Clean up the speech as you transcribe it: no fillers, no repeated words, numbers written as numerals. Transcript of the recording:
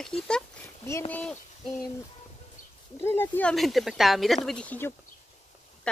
Cajita viene relativamente, pues estaba mirando, me dije yo,